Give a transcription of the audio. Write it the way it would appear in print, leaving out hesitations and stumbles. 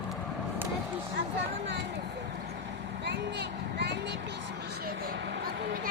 Atalım ölmesin. Ben de pişmiş yedim. Bakın bir.